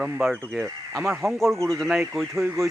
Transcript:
বাৰম্বাৰটোকে আমাৰ শংকৰ গুৰুজনাই কৈ থৈ গৈছে।